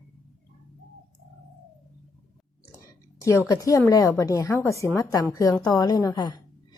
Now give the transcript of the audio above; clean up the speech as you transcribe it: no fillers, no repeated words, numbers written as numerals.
เจียวกระเทียมแล้วบัดนี้เฮาก็สิมาตำเครื่องต่อเลยเนาะค่ะ